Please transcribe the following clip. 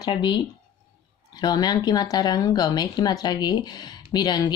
B, र में अंक की मात्रा रंग, ग में की मात्रा गे, बिरंगे।